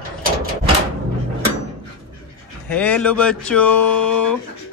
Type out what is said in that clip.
Hello बच्चों।